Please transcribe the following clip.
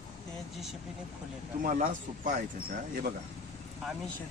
ते JCBने खुले करा. तुम्हाला सोपा आहे त्याच्या, हे बघा. आम्ही.